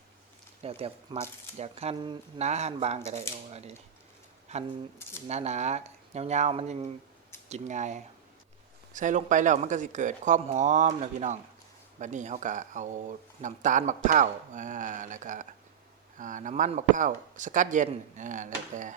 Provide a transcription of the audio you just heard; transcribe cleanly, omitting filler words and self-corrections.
แล้วแต่มักอยากหั่นหนาหั่นบางก็ได้เอาอันนี้ หั่นหนาๆยาวๆมันยังกินง่าย ใส่ลงไปแล้วมันก็สิเกิดความหอมนะพี่น้อง บัดนี้เราก็เอาน้ำตาลมะพร้าวแล้วก็ น้ำมันมะพร้าวสกัดเย็นแล้วแต่